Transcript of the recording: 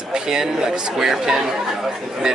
A pin, like a square pin, that